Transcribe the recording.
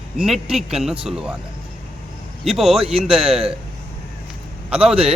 நெற்றிக்கண்ணு சொல்லுவாங்க. இப்போ இந்த அதாவது